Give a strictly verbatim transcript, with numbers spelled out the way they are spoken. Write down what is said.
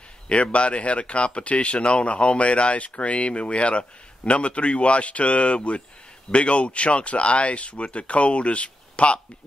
Everybody had a competition on a homemade ice cream, and we had a number three wash tub with big old chunks of ice with the coldest pop.